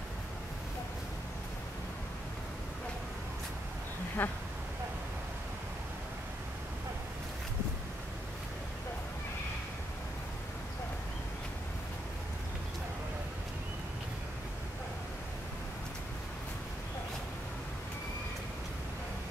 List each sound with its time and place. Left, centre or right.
4.2 s speech: left